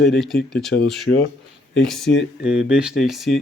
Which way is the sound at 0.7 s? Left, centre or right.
Left.